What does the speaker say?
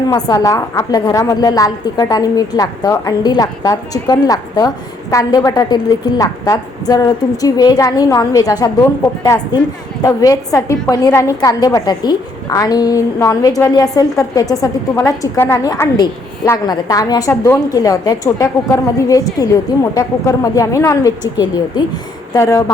मसाला, आपल्या घरामधलं लाल तिखट आणि मीठ लागतं, अंडी लागतात, चिकन लागतं, कांदे बटाटे देखील लागतात. जर तुमची व्हेज आणि नॉनव्हेज अशा दोन कोपट्या असतील तर व्हेजसाठी पनीर आणि कांदे बटाटी आणि नॉनव्हेजवाली असेल तर त्याच्यासाठी तुम्हाला चिकन आणि अंडे लागणार आहे. तर आम्ही अशा दोन केल्या होत्या. छोट्या कुकरमध्ये व्हेज केली होती, मोठ्या कुकरमध्ये आम्ही नॉनव्हेजची केली होती. तर.